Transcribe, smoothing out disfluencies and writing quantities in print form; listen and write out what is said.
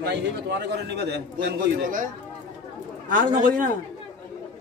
Maiyafuwa tuáñre góre niba de, en hoiyé de. Ar no hoiyé na.